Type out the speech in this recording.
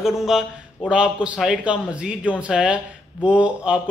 करूँगा और आपको साइड का मज़ीद जो सा है वो आपको।